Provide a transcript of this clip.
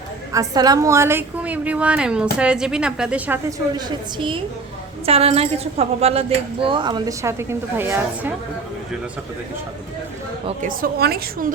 আসসালামু আলাইকুম এভরিওয়ান, আমি মুসারা জেবিন আপনাদের সাথে চলে এসেছি। চারানা কিছু খপাবালা দেখবো, আমাদের সাথে কিন্তু ভাইয়া আছে। আমি জুয়েলার্স আপনাদেরকে স্বাগত। ওকে, সো অনেক সুন্দর।